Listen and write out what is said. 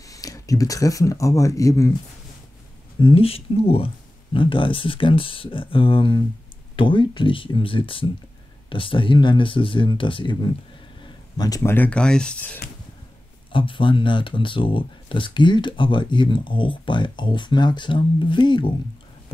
Die betreffen aber eben nicht nur, ne, da ist es ganz deutlich im Sitzen, dass da Hindernisse sind, dass eben manchmal der Geist abwandert und so. Das gilt aber eben auch bei aufmerksamen Bewegungen.